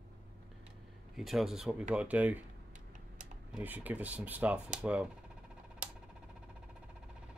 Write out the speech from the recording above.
He tells us what we've got to do. He should give us some stuff as well.